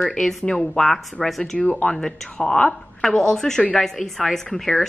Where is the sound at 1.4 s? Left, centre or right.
Centre.